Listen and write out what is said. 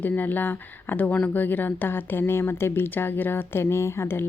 ಇದನ್ನೆಲ್ಲ ಅದು ಒಣಗೋಗಿರೋಂತಹ ತೆನೆ ಮತ್ತು ಬೀಜ ಆಗಿರೋ ತೆನೆ ಅದೆಲ್ಲ.